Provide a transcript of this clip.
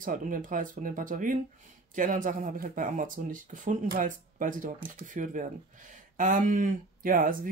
Halt um den Preis von den Batterien. Die anderen Sachen habe ich halt bei Amazon nicht gefunden, weil sie dort nicht geführt werden. Ja, also wie